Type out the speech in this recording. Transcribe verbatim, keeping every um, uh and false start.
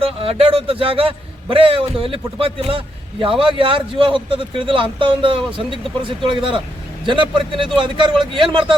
ಅಡ್ಡಾಡುವಂಥ ಜಾಗ ಬರೇ ಒಂದು ಎಲ್ಲಿ ಫುಟ್ಪಾತ್ ಇಲ್ಲ. ಯಾವಾಗ ಯಾರ ಜೀವ ಹೋಗ್ತದೆ ತಿಳಿದಿಲ್ಲ. ಅಂತ ಒಂದು ಸಂದಿಗ್ಧ ಪರಿಸ್ಥಿತಿ ಒಳಗಿದಾರ. ಜನಪ್ರತಿನಿಧಿಗಳು, ಅಧಿಕಾರಿಗಳಿಗೆ ಏನು ಮಾಡ್ತಾರೆ?